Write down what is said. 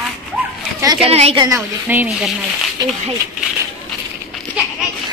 चलो चलो, नहीं करना मुझे। नहीं नहीं करना। ओ भाई।